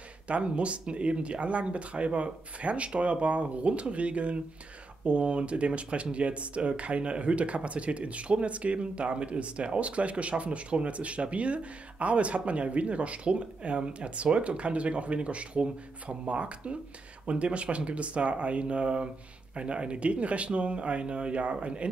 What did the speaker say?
Dann mussten eben die Anlagenbetreiber fernsteuerbar runterregeln und dementsprechend jetzt keine erhöhte Kapazität ins Stromnetz geben. Damit ist der Ausgleich geschaffen, das Stromnetz ist stabil, aber es hat man ja weniger Strom erzeugt und kann deswegen auch weniger Strom vermarkten. Und dementsprechend gibt es da eine Gegenrechnung, ein